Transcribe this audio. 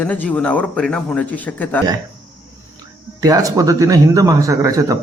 जनजीवनावर परिणाम होण्याची शक्यता आहे. त्याच पद्धतीनं हिंद महासागराच्या.